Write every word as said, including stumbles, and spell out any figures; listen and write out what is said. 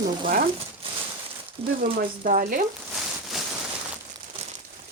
Нове. Дивимось далі.